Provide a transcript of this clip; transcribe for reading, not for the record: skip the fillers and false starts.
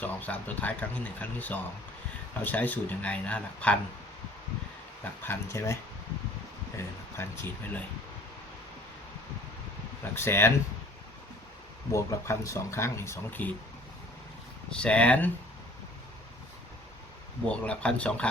2 3ตัวท้ายครั้งที่ 1 ครั้งที่ 2 เราใช้สูตรยังไงนะ หลักพัน หลักพันใช่ไหม เออหลักพันขีดไว้เลย หลักแสน บวกหลักพันสองครั้งอีกสองขีด แสน บวกหลักพันสองครั้ง